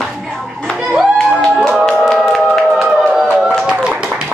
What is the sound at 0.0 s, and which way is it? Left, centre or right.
Clapping, centre.